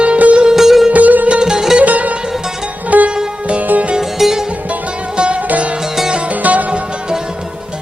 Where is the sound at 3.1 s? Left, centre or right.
Right.